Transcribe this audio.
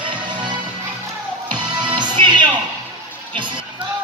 Castillo. Just.